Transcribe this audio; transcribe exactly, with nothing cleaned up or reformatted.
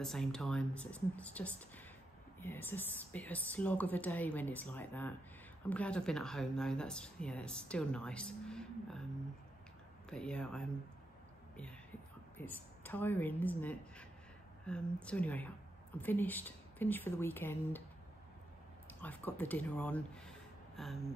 The same time. So it's, it's just, yeah, it's a bit of a slog of a day when it's like that. I'm glad I've been at home though. That's, yeah, that's still nice. Um, but yeah, I'm, yeah, it's tiring, isn't it? Um, so anyway, I'm finished, finished for the weekend. I've got the dinner on. Um,